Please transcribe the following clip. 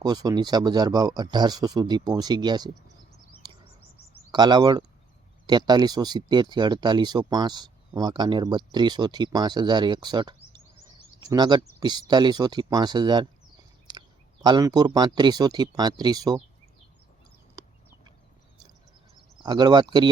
છો, નીચા બજાર ભાવ 1800 સુધી પહોંચી ગયા છે. કાલાવડ 4370થી 4805, વાંકાનેર 3200થી 5061, જુનાગઢ 4500થી 5000, પાલનપુર 3500થી 3500. આગળ વાત કરીએ.